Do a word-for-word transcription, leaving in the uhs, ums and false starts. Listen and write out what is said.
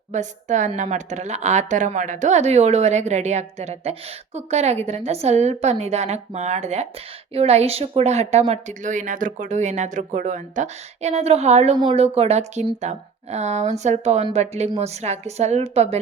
ಬಸ್ತ ಅನ್ನ ಮಾಡ್ತಾರಲ್ಲ, ಆ ಥರ ಮಾಡೋದು. ಅದು ಏಳುವರೆಗೆ ರೆಡಿ ಆಗ್ತಿರತ್ತೆ. ಕುಕ್ಕರ್ ಆಗಿದ್ದರಿಂದ ಸ್ವಲ್ಪ ನಿಧಾನಕ್ಕೆ ಮಾಡಿದೆ. ಇವಳು ಐಶು ಕೂಡ ಹಠ ಮಾಡ್ತಿದ್ಲು, ಏನಾದರೂ ಕೊಡು ಏನಾದರೂ ಕೊಡು ಅಂತ. ಏನಾದರೂ ಹಾಳು ಮೂಳು ಕೊಡೋಕ್ಕಿಂತ ಒಂದು ಸ್ವಲ್ಪ ಒಂದು ಬಟ್ಲಿಗೆ ಮೊಸ್ರು ಹಾಕಿ ಸ್ವಲ್ಪ ಬೆಲ್ಲ.